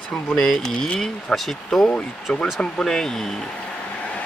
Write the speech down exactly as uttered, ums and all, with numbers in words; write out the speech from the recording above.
삼분의 이, 다시 또 이쪽을 삼분의 이.